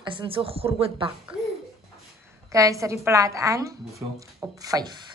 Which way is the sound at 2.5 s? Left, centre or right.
Centre.